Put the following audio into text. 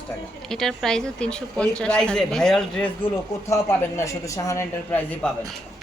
টাকা। এটার প্রাইসও 350 এই প্রাইসে ভাইরাল ড্রেসগুলো কোথাও পাবেন না, শুধু শাহান এন্টারপ্রাইজে পাবেন।